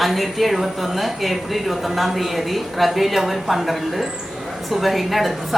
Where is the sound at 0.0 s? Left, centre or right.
Centre.